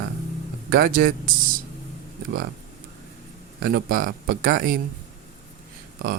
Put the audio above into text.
Gadgets, 'di ba? Ano pa, pagkain. Oh.